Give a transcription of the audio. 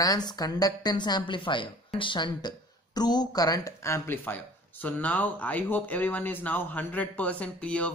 Transconductance amplifier, and shunt, true current amplifier. So now I hope everyone is now 100% clear.